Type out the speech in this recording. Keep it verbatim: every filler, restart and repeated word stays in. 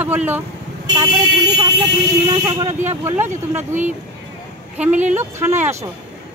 বললো। তারপরে পুলিশ আসলো, পুলিশ মীমাংসা করে দিয়ে বললো যে তোমরা দুই ফ্যামিলির লোক থানায় আসো।